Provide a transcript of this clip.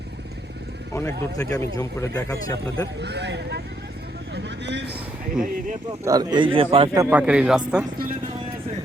অনেক দূর থেকে আমি জুম করে দেখাচ্ছি আপনাদের। আর এই যে পার্কটা, পার্কের এই রাস্তা।